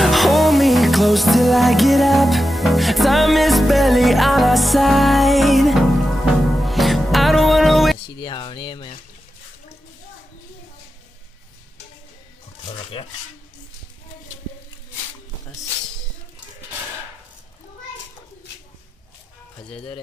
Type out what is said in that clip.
Hold me close till I get up. Time is barely on our side. I don't wanna wait. ꯁꯤꯗꯤ ꯍꯥꯎꯔꯅꯤ ꯃꯌꯥꯝ꯫ ꯊꯔꯛꯀꯦ꯫ ꯑꯁ, ꯐꯖꯗꯔꯦ꯫